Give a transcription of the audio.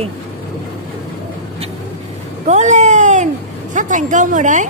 Cố lên, sắp thành công rồi đấy.